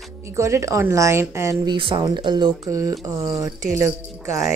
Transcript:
We got it online and we found a local tailor guy.